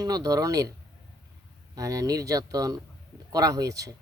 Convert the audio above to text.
ধরনের নির্যাতন করা হয়েছে।